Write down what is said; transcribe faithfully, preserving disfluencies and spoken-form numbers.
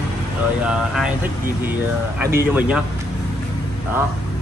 Rồi uh, ai thích gì thì uh, i pê cho mình nhá. Đó.